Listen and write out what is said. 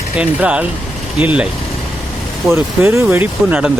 என்றால் இல்லை. ஒரு பெரு வெடிப்பு நடந்தது.